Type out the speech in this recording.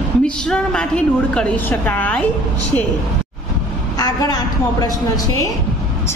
મિશ્રણમાંથી દૂર કરી શકાય છે. આગળ આઠમો પ્રશ્ન છે.